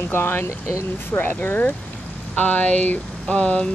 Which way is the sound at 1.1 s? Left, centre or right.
Left.